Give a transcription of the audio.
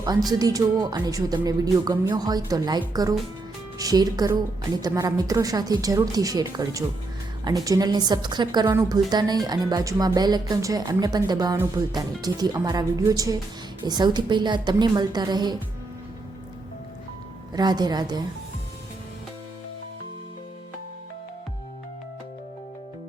અંત સુધી જોવો અને જો તમને વિડીયો ગમ્યો હોય તો લાઈક કરો, શેર કરો અને તમારા મિત્રો સાથે જરૂરથી શેર કરજો અને ચેનલને સબસ્ક્રાઈબ કરવાનું ભૂલતા નહીં અને બાજુમાં બેલ આઇકન છે એમને પણ દબાવવાનું ભૂલતા નહીં, જેથી અમારા વિડીયો છે એ સૌથી પહેલાં તમને મળતા રહે. રાધે રાધે.